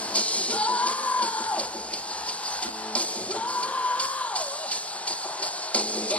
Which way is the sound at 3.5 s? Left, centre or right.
Left.